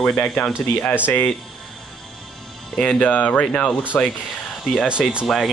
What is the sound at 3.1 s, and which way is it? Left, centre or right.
Speech, left.